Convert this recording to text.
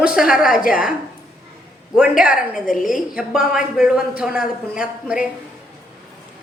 ಸಹ ರಾಜ ಗೊಂಡೆ ಅರಣ್ಯದಲ್ಲಿ ಹೆಬ್ಬಾವಾಗಿ ಬೀಳುವಂಥವನಾದ ಪುಣ್ಯಾತ್ಮರೇ.